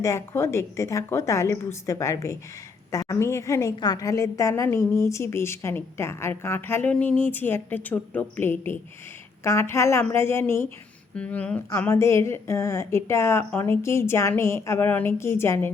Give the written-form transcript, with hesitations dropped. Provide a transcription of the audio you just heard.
দেখো, দেখতে থাকো, তাহলে বুঝতে পারবে। তা আমি এখানে কাঁঠালের দানা নিয়ে নিয়েছি বেশ খানিকটা, আর কাঁঠালও নিয়ে নিয়েছি একটা ছোট্ট প্লেটে। কাঁঠাল আমরা জানি, আমাদের এটা অনেকেই জানে, আবার অনেকেই জানে।